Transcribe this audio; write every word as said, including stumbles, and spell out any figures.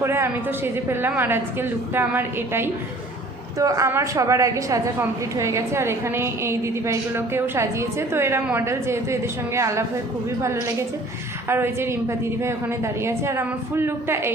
করে আমি তো সেজে ফেললাম, আর আজকের লুকটা আমার এটাই। তো আমার সবার আগে সাজা কমপ্লিট হয়ে গেছে, আর এখানে এই দিদিভাইগুলোকেও সাজিয়েছে। তো এরা মডেল যেহেতু, এদের সঙ্গে আলাপ হয়ে খুবই ভালো লেগেছে। আর ওই যে রিম্পা দিদিভাই ওখানে দাঁড়িয়ে আছে। আর আমার ফুল লুকটা এই।